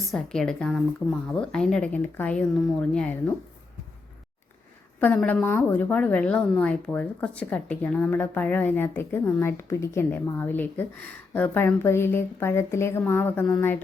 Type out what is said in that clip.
ലൂസാക്കി എടുക്കാം നമുക്ക് മാവ്. അതിന്റെ ഇടയ്ക്ക് എന്റെ കൈ ഒന്ന് മുറിഞ്ഞായിരുന്നു. അപ്പോൾ നമ്മുടെ മാവ് ഒരുപാട് വെള്ളമൊന്നും ആയി പോകരുത്, കുറച്ച് കട്ടിക്കണം. നമ്മുടെ പഴം അതിനകത്തേക്ക് നന്നായിട്ട് പിടിക്കണ്ടേ മാവിലേക്ക്, പഴംപൊരിയിലേക്ക് പഴത്തിലേക്ക് മാവൊക്കെ നന്നായിട്ട്.